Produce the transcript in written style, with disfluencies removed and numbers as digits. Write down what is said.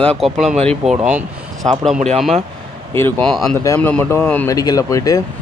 கொப்பளம் மாதிரி போடும், சாப்பிட முடியாமல் இருக்கும். அந்த டைமில் மட்டும் மெடிக்கலில் போயிட்டு.